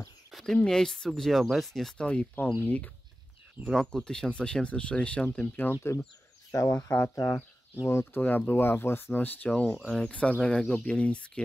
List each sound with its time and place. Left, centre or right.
0.3 s speech: centre
2.6 s speech: centre
3.6 s speech: centre
5.7 s speech: left
9.8 s speech: centre